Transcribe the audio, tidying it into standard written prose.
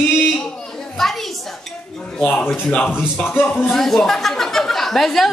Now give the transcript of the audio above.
Paris. Oh, ouais, tu l'as apprise par cœur, toi aussi, ou quoi? Bah,